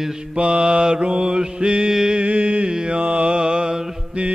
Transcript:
Παρουσίας.